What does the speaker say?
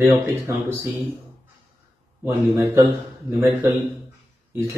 Ray optics now to see one numerical. Numerical is.